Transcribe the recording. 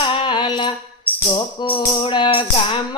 Gokul ગામ.